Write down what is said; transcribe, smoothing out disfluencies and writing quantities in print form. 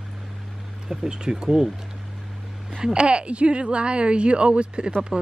If it's too cold. You're a liar. You always put the bubble.